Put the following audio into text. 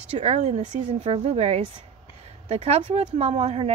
Too early in the season for blueberries. The cubs were with Mama on her